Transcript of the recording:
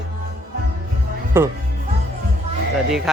สวัสดีค่ะ.